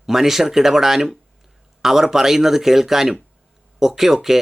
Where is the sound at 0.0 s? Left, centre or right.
Centre.